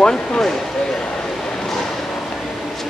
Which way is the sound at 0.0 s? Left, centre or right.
Centre.